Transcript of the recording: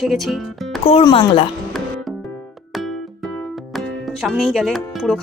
গেছি কোরমঙ্গলা। সামনেই গেলে পুরো।